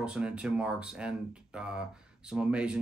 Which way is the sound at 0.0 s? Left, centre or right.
Centre.